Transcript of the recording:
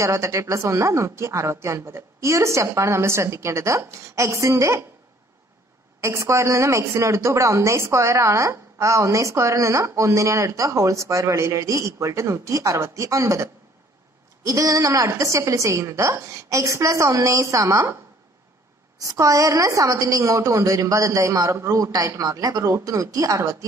168 plus 1 169. ഈ ഒരു സ്റ്റെപ്പാണ് നമ്മൾ ശ്രദ്ധിക്കേണ്ടത്. എക്സിന്റെ എക്സ് സ്ക്വയറിൽ നിന്നും എക്സിനെ എടുത്തു. ഇവിടെ ഒന്നേ സ്ക്വയർ ആണ്. ആ ഒന്നേ സ്ക്വയറിൽ നിന്നും ഒന്നിനെയാണ് എടുത്ത് ഹോൾ സ്ക്വയർ വെളിയിൽ എഴുതി, ഈക്വൽ ടു 169. ഇതിൽ നിന്ന് നമ്മൾ അടുത്ത സ്റ്റെപ്പിൽ ചെയ്യുന്നത് എക്സ് പ്ലസ് ഒന്നേ സമം സ്ക്വയറിന് സമത്തിന്റെ ഇങ്ങോട്ട് കൊണ്ടുവരുമ്പോൾ അതെന്തായി മാറും? റൂട്ടായിട്ട് മാറില്ല. അപ്പൊ റൂട്ട് നൂറ്റി അറുപത്തി